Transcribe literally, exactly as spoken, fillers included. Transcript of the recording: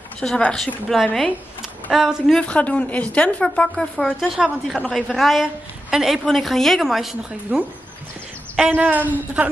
Dus daar zijn we echt super blij mee. Uh, wat ik nu even ga doen is Denver pakken voor Tessa, want die gaat nog even rijden. En April en ik gaan Jägermeister nog even doen. En uh, we gaan ook